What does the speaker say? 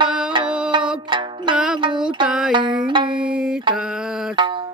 大きな舞台に立つ。